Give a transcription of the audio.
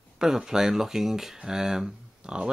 Bit of a plain looking artwork.